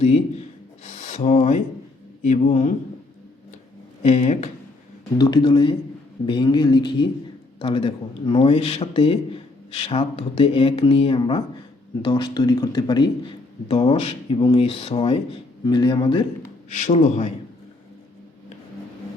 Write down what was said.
6 এবং 1 দুটি দলে ভেঙে লিখি, তাহলে দেখো 9-এর সাথে 7 হতে 1 নিয়ে আমরা 10 তৈরি করতে পারি। 10 এবং এই 6 মিলে আমাদের 16 হয়।